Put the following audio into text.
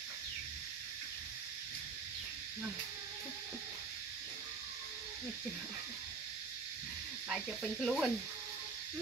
មិនជឿបាយជាពេញខ្លួន។